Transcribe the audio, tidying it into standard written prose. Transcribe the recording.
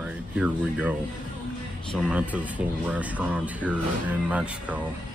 All right, here we go. So I'm at this little restaurant here in Mexico.